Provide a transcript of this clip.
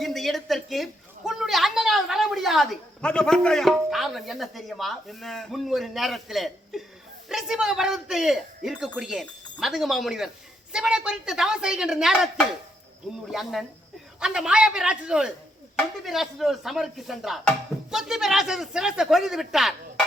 இந்த இடத்திற்கு உன்னுடைய அண்ணனால் வர முடியாது. அத பார்த்தாயா? காரணம் என்ன தெரியுமா? என்ன? முன் ஒரு நேரத்தில் ரிஷிமுக பர்வதத்தில் இருக்கக்கூடிய மதங்க மாமுனிவர் சிவனை குறித்து தவம் செய்கின்ற நேரத்தில் உன்னுடைய அண்ணன் அந்த மாயாபி ராட்சசோடு தொந்திபி ராட்சசோடு சமருக்கு சென்றார். தொந்திபி ராட்சச சிரசை கொய்து விட்டார்.